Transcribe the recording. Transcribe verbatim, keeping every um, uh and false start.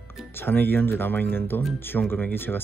잔액이 현재 남아있는 돈, 지원 금액이 제가.